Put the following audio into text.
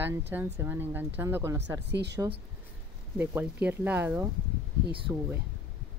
Se van enganchando con los zarcillos de cualquier lado y sube.